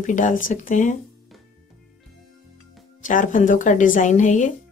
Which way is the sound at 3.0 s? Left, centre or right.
Left.